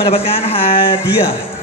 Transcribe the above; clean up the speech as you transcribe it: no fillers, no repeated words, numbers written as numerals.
Mendapatkan hadiah.